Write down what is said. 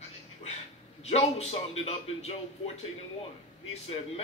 Job summed it up in Job 14:1. He said,